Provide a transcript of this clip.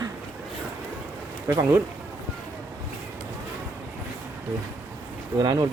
ไปฝั่งนู้น ดูร้านนวด